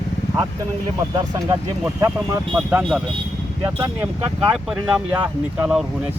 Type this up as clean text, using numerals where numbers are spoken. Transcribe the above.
हातकणंगले मतदारसंघात जे मोठ्या प्रमाणात मतदान झालं, त्याचा नेमका काय परिणाम या निकालावर होण्याची?